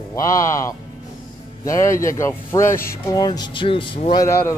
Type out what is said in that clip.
Wow. There you go. Fresh orange juice right out of